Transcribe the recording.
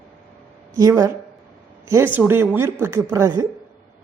இவர் இயேசுடைய உயிர்ப்புக்கு பிறகு.